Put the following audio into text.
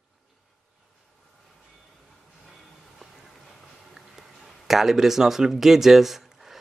Calibration of slip gauges.